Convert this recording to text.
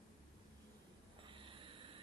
(no speech)